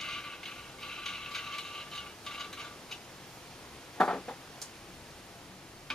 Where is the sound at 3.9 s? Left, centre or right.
Centre.